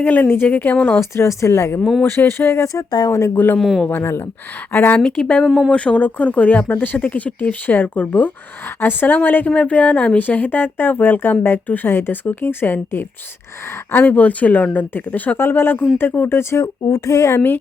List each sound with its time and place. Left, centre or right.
0.0 s speech: left
0.9 s speech: left
3.3 s speech: left
3.6 s speech: centre
3.8 s speech: left
4.9 s speech: centre
5.5 s speech: centre
5.7 s speech: centre; by 17.4 s left